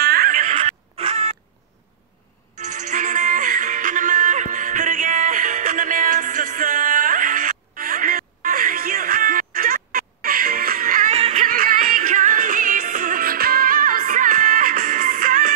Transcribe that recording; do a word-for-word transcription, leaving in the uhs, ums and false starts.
두 눈에 피눈물 흐르게 된다면 so sorry. You are 나약한 날 견딜 수 없어.